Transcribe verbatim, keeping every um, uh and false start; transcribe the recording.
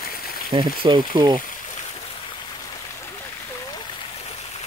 It's so cool.